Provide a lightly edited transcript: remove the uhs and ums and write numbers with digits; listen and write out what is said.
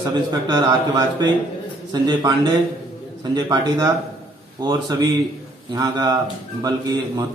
Sub inspector R K. Vajpayee, Sanjay Pandey, Sanjay Patidar और सभी यहाँ का बल की महत्वपूर्ण।